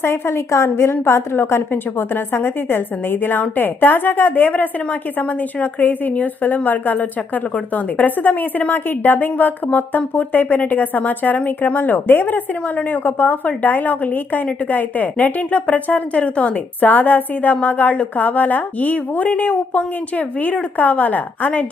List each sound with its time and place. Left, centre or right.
0.0 s a woman's voice: left